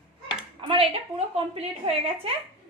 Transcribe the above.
আমার এটা পুরো কমপ্লিট হয়ে গেছে।